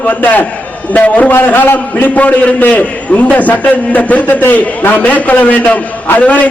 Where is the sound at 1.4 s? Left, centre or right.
Left.